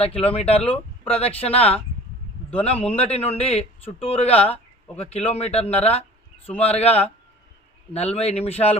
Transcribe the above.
కిలోమీటర్లు. ప్రదక్షిణ దొన ముందటి నుండి చుట్టూరుగా 1.5 కిలోమీటర్న్నర సుమారుగా 40 నిమిషాలు.